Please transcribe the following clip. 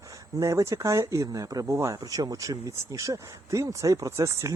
Не витікає і не прибуває. Причому чим міцніше, тим цей процес сильніший.